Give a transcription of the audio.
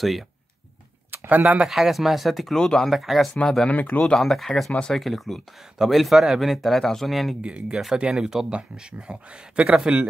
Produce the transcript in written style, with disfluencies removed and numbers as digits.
فانت عندك حاجة اسمها static load، وعندك حاجة اسمها dynamic load، وعندك حاجة اسمها cyclic load. طب إيه الفرق بين الثلاثة؟ أظن يعني الجرافات يعني بتوضح، مش محور. الفكرة في.